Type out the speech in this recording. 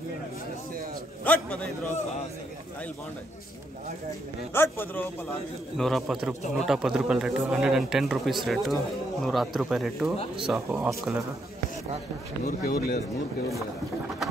115 రూపాయలు. కాయలు బాగున్నాయి. 110 రూపాయలు. 110 రూపాయల rate, 110 rupees rate, 110 రూపాయల rate. Saaho off colour. 100కి ఎవరు లేరు, 100కి ఎవరు లేరు.